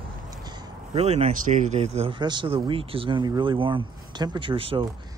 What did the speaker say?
Really nice day today. The rest of the week is going to be really warm temperature, so.